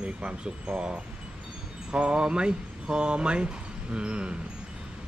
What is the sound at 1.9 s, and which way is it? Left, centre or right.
Speech, right.